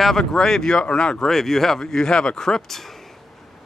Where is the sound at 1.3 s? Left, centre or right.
Centre.